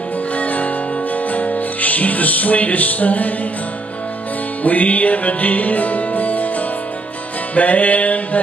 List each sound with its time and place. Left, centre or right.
0.4 s music: left
4.6 s music: left
7.5 s music: left